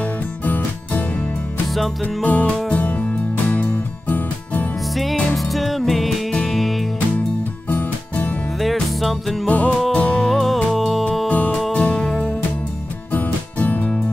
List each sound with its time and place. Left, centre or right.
2.2 s music: left
5.3 s music: centre
8.5 s music: centre
9.5 s music: left
10.2 s music: centre
11.2 s music: left
13.1 s music: left